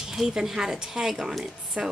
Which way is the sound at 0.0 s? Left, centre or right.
Centre.